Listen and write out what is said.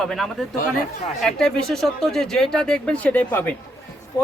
পাবেন। আমাদের দোকানে একটাই বিশেষত্ব যে যেটা দেখবেন সেটাই পাবেন।